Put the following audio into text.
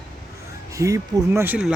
ही पूर्ण अशी.